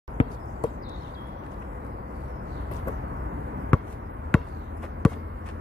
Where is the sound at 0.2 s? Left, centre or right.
Centre.